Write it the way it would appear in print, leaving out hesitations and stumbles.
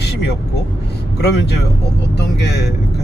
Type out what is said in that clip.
핵심이었고, 그러면 이제 어떤 게